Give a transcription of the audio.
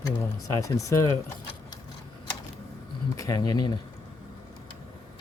ตัวสายเซ็นเซอร์ น้ำแข็งอยู่นี่นะ